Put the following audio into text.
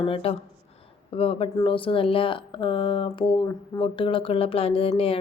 കേട്ടോ. അപ്പോൾ button rose നല്ല പൂവും മൊട്ടുകളൊക്കെ ഉള്ള പ്ലാന്റ് തന്നെയാണ്.